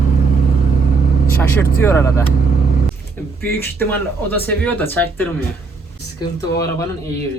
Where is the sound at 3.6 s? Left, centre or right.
Centre.